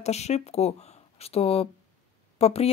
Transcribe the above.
Ошибку, что по